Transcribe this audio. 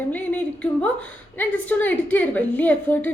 ഇങ്ങനെ ഇരിക്കുമ്പോൾ ഞാൻ ജസ്റ്റ് ഒന്ന് എഡിറ്റ് ചെയ്തു, വലിയ എഫേർട്ട്.